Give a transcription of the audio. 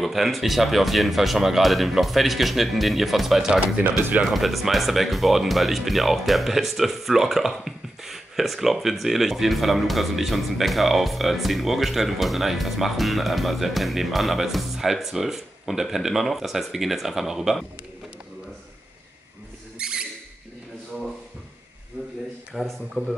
Gepennt. Ich habe hier auf jeden Fall schon mal gerade den Vlog fertig geschnitten, den ihr vor 2 Tagen gesehen habt. Ist wieder ein komplettes Meisterwerk geworden, weil ich bin ja auch der beste Vlogger. Wer es glaubt, wird selig. Auf jeden Fall haben Lukas und ich uns einen Wecker auf 10 Uhr gestellt und wollten dann eigentlich was machen. Also er pennt nebenan, aber jetzt ist es 11:30 und er pennt immer noch. Das heißt, wir gehen jetzt einfach mal rüber. Nicht mehr so wirklich. Gerade ist ein Kumpel.